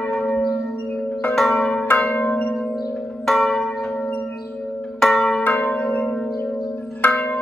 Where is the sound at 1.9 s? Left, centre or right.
Left.